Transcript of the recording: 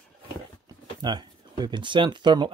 Now, we've been sent thermal